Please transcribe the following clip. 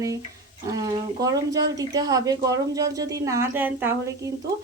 গরম জল দিতে হবে। গরম জল যদি না দেন তাহলে কিন্তু